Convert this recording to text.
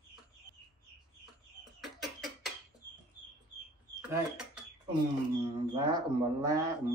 Đây, lá.